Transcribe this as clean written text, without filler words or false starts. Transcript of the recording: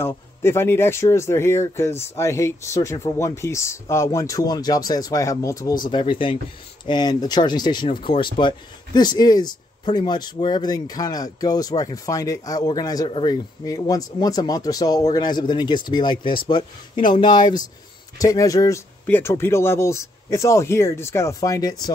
If I need extras, they're here, because I hate searching for one piece, one tool on a job site. That's why I have multiples of everything, and the charging station, of course. But this is pretty much where everything kind of goes, where I can find it. I organize it every once a month or so. I'll organize it, but then it gets to be like this. But, you know, knives, tape measures, we got torpedo levels. It's all here. You just got to find it. So.